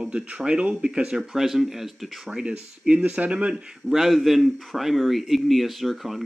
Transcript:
Detrital because they're present as detritus in the sediment rather than primary igneous zircon